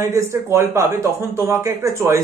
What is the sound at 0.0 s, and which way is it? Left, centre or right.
A man's voice, right.